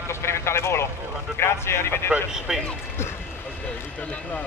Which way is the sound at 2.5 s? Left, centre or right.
Centre.